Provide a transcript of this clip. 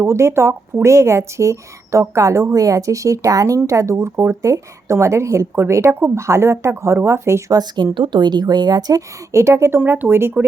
রোদে ত্বক পুড়ে গেছে, ত্বক কালো হয়ে আছে, সেই ট্যানিংটা দূর করতে তোমাদের হেল্প করবে। এটা খুব ভালো একটা ঘরোয়া ফেস ওয়াশ কিন্তু তৈরি হয়ে গেছে। এটাকে তোমরা তৈরি করে।